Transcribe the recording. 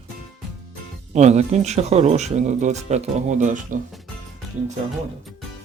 А, так він ще хороший, він до 25-го года, аж до кінця года.